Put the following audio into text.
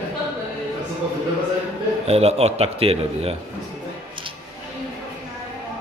هاي la haute tactile هذه.